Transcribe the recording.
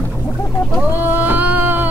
Oh.